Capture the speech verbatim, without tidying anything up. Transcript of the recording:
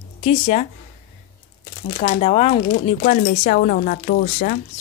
Kisha mkanda wangu nilikuwa nimeshaona unatosha.